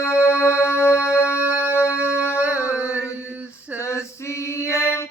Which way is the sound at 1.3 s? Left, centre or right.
Right.